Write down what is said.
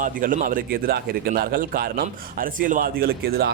அவருக்கு எதிராக இருக்கின்றார்கள். காரணம், அரசியல்வாதிகளுக்கு எதிராக.